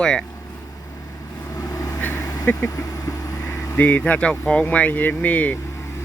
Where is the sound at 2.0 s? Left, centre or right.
Left.